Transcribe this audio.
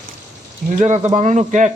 নিজের হাতে বানানো কেক।